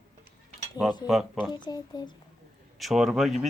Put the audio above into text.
Bak bak bak. Teşekkür ederim. Çorba gibi.